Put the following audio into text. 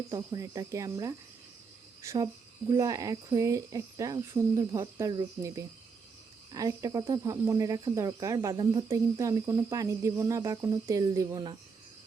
তখন এটাকে আমরা সবগুলো এক হয়ে একটা সুন্দর ভর্তার রূপ নেবে। আরেকটা কথা মনে রাখা দরকার, বাদাম ভর্তায় কিন্তু আমি কোনো পানি দিব না বা কোনো তেল দিব না।